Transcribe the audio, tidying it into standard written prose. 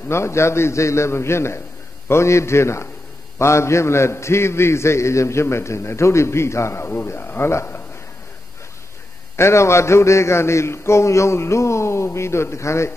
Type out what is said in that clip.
နော်။ ကြားသိစိတ်လည်းမဖြစ်နိုင်။ ဘုန်းကြီးထင်တာဘာဖြစ်မလဲ၊ ထိသိစိတ်အရင်ဖြစ်မဲ့ထင်တယ်။ ထုပ်တွေဖိထားတာဟုတ်ဗျာ ဟုတ်လား။ အဲ့တော့အထုပ်တွေကနေကုံယုံလူပြီးတော့တခါလေ။